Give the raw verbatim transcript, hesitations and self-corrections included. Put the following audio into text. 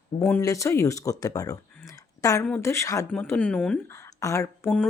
বোনলেসও use করতে পারো। তার মধ্যে স্বাদ মতো নুন আর পনেরো।